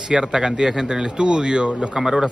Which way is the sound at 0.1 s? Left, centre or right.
Right.